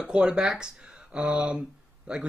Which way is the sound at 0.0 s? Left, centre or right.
Centre.